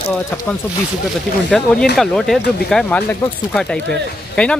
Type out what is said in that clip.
5620 रुपये प्रति क्विंटल। और ये इनका लोट है जो बिका है, माल लगभग सूखा टाइप है। कहीं ना।